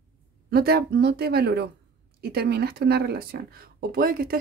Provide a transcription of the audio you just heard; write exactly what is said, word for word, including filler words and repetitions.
No te, no te valoró y terminaste una relación. O puede que estés